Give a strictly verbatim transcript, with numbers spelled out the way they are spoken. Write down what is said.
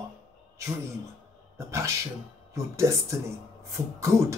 Dream, the passion, your destiny for good.